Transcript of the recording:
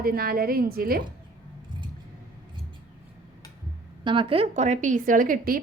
14.5 ഇഞ്ചിൽ നമുക്ക് കുറേ പീസുകൾ കിട്ടി.